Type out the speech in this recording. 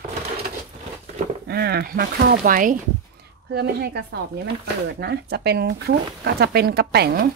มาครอบไว้ เพื่อไม่ให้กระสอบนี้มันเปิดนะ จะเป็นครุก็จะเป็นกระแป๋ง